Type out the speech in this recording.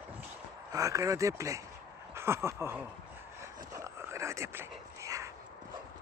Oh, good old Dipley. Oh, good old Dipley. Yeah.